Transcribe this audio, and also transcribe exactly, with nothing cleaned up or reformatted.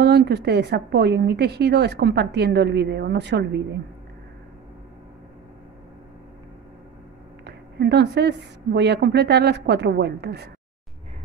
En que ustedes apoyen mi tejido es compartiendo el video, no se olviden. Entonces voy a completar las cuatro vueltas.